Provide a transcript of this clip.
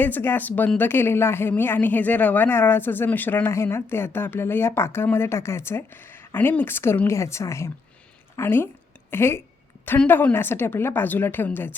हेच गॅस बंद केलेला आहे मी आणि हे जे रवा नारळाचं जे मिश्रण आहे ना, ते आता आपल्याला या पाकामध्ये टाकायचं आहे आणि मिक्स करून घ्यायचं आहे आणि हे थंड होण्यासाठी आपल्याला बाजूला ठेवून द्यायचं.